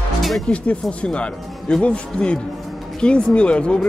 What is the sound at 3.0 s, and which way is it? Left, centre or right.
Speech, left.